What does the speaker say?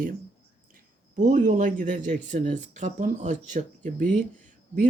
Bu yola gideceksiniz. Kapın açık gibi bir.